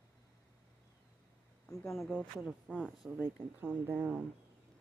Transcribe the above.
I'm going to go to the front so they can come down.